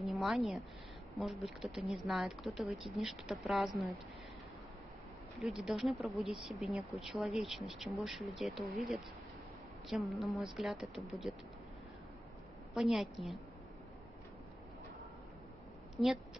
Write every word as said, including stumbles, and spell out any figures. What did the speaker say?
Внимание. Может быть, кто-то не знает, кто-то в эти дни что-то празднует. Люди должны пробудить в себе некую человечность. Чем больше людей это увидят, тем, на мой взгляд, это будет понятнее. Нет.